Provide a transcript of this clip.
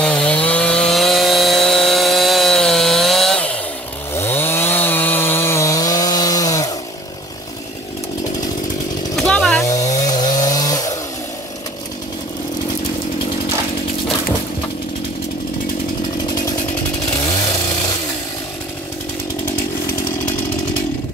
Zob e.